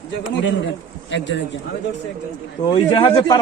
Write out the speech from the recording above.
উঠেন উঠেন, একজন একজন। তো ওই জাহাজে।